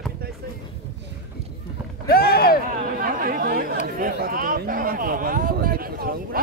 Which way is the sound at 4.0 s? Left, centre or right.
Right.